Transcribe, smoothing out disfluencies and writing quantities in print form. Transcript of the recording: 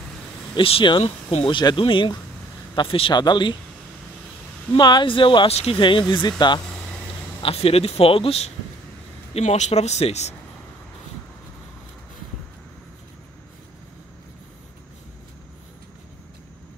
Este ano, como hoje é domingo, tá fechado ali. Mas eu acho que venho visitar a Feira de Fogos e mostro pra vocês.